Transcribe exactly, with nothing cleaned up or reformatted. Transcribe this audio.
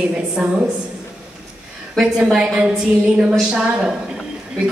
Favorite songs, written by Auntie Lena Machado.